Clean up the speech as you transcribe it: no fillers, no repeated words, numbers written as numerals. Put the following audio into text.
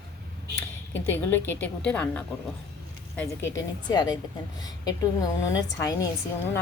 কিন্তু এগুলো কেটে কুটে রান্না করব। এই যে কেটে নিচ্ছি। আর এই দেখেন একটু উনুনের ছাই নিয়েছি, উনুন।